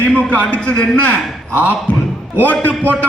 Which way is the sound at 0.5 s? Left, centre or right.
Left.